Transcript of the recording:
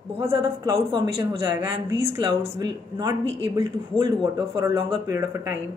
बहुत ज़्यादा cloud formation हो जाएगा and these clouds will not be able to hold water for a longer period of a time.